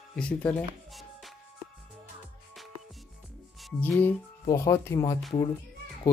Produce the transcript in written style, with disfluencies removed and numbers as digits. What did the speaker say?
इसी तरह ये बहुत ही महत्वपूर्ण।